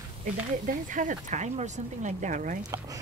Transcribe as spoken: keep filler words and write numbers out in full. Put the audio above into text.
And that, that had a time or something like that, right?